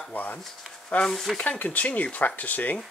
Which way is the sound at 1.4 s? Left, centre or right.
Left.